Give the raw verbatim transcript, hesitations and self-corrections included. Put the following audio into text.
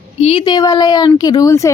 ఈ దేవాలయానికి రూల్స్.